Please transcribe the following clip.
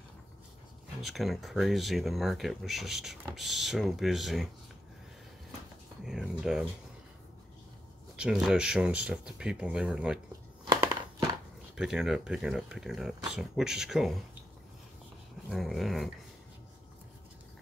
It was kind of crazy. The market was just so busy. And as soon as I was showing stuff to people, they were like picking it up, picking it up, picking it up. So, which is cool. Nothing wrong with that.